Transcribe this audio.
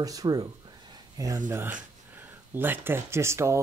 Through and let that just all